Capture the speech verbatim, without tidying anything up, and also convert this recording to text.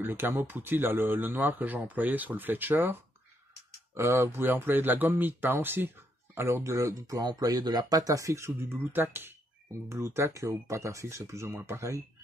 Le camo putty, là, le, le noir que j'ai employé sur le Fletcher. Euh, vous pouvez employer de la gomme mie de pain aussi. Alors de, vous pouvez employer de la pâte à fixe ou du Blu Tack. Donc Blu Tack ou pâte à fixe, c'est plus ou moins pareil.